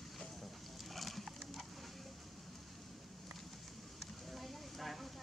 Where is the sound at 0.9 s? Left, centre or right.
Centre.